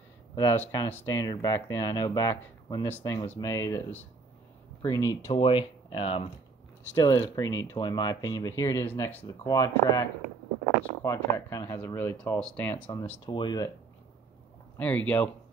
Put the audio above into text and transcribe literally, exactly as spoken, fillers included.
But that was kind of standard back then. I know back when this thing was made, it was a pretty neat toy. Um, still is a pretty neat toy in my opinion, but here it is next to the Quadtrac. This Quadtrac kind of has a really tall stance on this toy, but there you go.